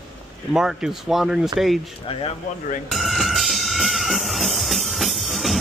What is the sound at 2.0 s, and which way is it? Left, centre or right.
Speech, centre.